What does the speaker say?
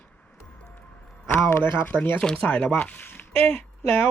เอาเลยครับ ตอนนี้สงสัยแล้วว่า เอ๊ะ แล้ว